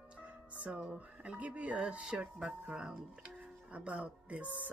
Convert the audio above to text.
So I'll give you a short background about this.